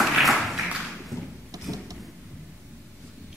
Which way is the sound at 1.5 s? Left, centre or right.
Right.